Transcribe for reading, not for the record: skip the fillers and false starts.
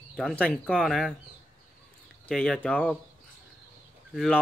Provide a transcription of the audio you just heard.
Cov ntxeeg koj na, ces yog cov laus.